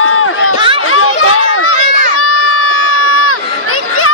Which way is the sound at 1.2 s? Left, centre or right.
Left.